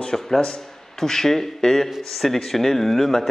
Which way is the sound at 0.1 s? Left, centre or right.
Centre.